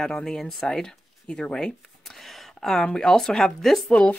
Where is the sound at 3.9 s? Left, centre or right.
Centre.